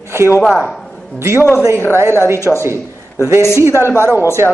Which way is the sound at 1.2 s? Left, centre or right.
Right.